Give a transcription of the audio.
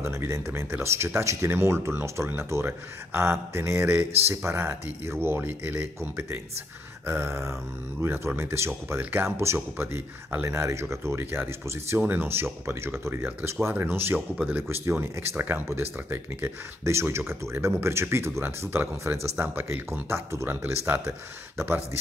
Evidentemente la società. Ci tiene molto il nostro allenatore a tenere separati i ruoli e le competenze. Lui naturalmente si occupa del campo, si occupa di allenare i giocatori che ha a disposizione, non si occupa di giocatori di altre squadre, non si occupa delle questioni extracampo ed extratecniche dei suoi giocatori. Abbiamo percepito durante tutta la conferenza stampa che il contatto durante l'estate da parte di